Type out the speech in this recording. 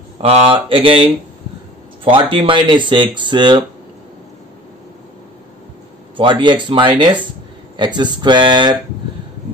Again 40 minus x, 40x minus x square.